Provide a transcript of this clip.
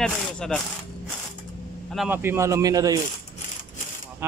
Adayos ada. Ana mapi malum min adayos.